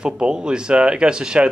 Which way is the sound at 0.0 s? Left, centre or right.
Right.